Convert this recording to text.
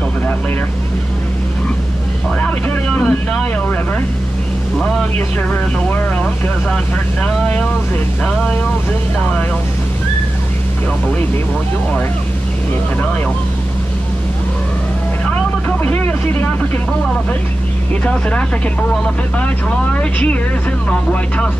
Over that later. Well, now we're turning on to the Nile River. Longest river in the world, goes on for miles and miles and miles. If you don't believe me, well, you're in the Nile. And oh, look over here, you'll see the African bull elephant. You tell us an African bull elephant by its large ears and long white tusks.